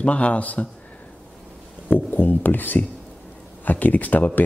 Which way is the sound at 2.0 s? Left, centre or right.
Left.